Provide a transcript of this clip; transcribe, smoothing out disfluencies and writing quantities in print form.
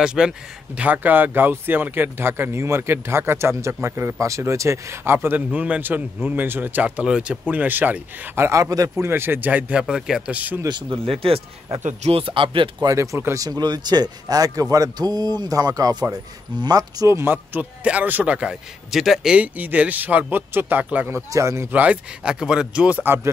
আসবেন Dhaka Gausia market, Dhaka new market, Dhaka Chandni Chowk মার্কেটের পাশে রয়েছে আপনাদের নূর ম্যানশন। নূর ম্যানশনের চারতলা রয়েছে পূর্ণিমার শাড়ি। আর আপনাদের পূর্ণিমার শাড়ি জাহিদ ভাই আপনাদেরকে এত সুন্দর সুন্দর লেটেস্ট, এত জোস update quality full কালেকশনগুলো দিচ্ছে একেবারে ধুম ধামাকা অফারে, মাত্র মাত্র 1300 টাকায়, যেটা এই ঈদের সর্বোচ্চ তাক লাগানো চ্যালেঞ্জিং প্রাইস, একেবারে জোস আপডেট।